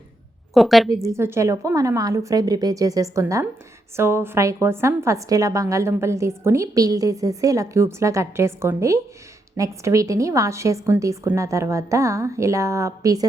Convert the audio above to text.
Cooker whistles వచ్చేలోపు మనం aloo fry prepare చేసేసుకుందాం. సో ఫ్రై కోసం ఫస్ట్ ఇలా బంగాళదుంపలు తీసుకుని పీల్ తీసేసి ఇలా క్యూబ్స్లా కట్ చేసుకోండి. నెక్స్ట్ వీటిని వాష్ చేసుకుని తీసుకున్న తర్వాత ఇలా పీసెస్.